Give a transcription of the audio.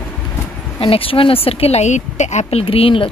And next one వచ్చేసరికి light Apple గ్రీన్లో.